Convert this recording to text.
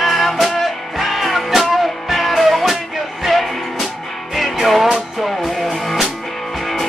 But time don't matter when you're sitting in your soul.